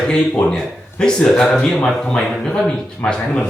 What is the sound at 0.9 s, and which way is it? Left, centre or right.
Speech, centre.